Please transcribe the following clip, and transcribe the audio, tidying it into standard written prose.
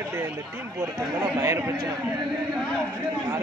இந்த டீம் போகிறதுனால பயங்கர பிரச்சனை.